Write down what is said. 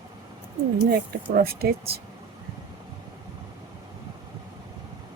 একটা cross stitch.